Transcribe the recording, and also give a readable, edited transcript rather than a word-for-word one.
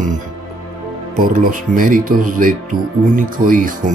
Por los méritos de tu único Hijo,